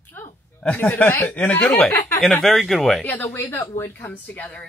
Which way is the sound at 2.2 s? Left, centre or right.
Centre.